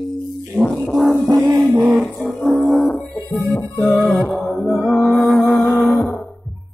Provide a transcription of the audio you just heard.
Lungdum bine chiu apum tala.